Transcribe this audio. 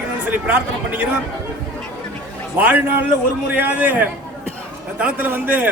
சொல்லி பிரார்த்தனை பண்ணிக்கிறோம். வாழ்நாளில் ஒரு முறையாவது இந்த தளத்தில் வந்து.